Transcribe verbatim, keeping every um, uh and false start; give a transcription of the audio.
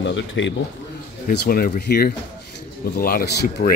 Another table. Here's one over here with a lot of Super